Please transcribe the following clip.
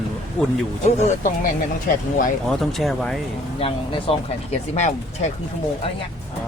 อุ่นอยู่ใช่ไหม เออต้องแม่นแม่นต้องแช่ทิ้งไว้ อ๋อต้องแช่ไว้ อย่างในซองไข่เขียน15แช่ครึ่งชั่วโมงอะไรเงี้ย